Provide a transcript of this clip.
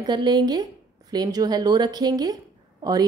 कर लेंगे। फ्लेम जो है लो रखेंगे और।